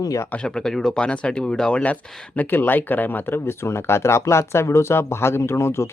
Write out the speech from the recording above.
घ्या. अशा प्रकारचे व्हिडिओ पाहण्यासाठी व्हिडिओ आवडल्यास नक्की लाईक करायला मात्र विसरू नका. तर आपला आजचा व्हिडिओचा भाग मित्रांनो, जो